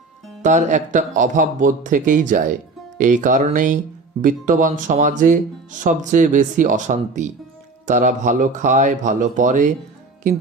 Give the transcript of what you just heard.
তার একটা অভাব বোধ থেকেই যায়। এই কারণেই বিত্তবান সমাজে সবচেয়ে বেশি অশান্তি। তারা ভালো খায়, ভালো পরে, কিন্তু।